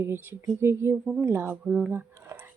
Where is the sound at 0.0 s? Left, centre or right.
Right.